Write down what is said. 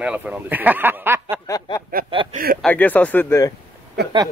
Elephant on this thing. I guess I'll sit there.